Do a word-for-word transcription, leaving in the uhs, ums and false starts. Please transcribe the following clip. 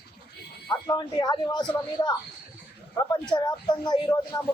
అట్లాంటి ఆదివాసుల మీద ప్రపంచవ్యాప్తంగా ఈ రోజున.